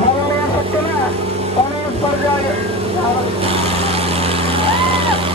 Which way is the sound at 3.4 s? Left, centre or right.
Right.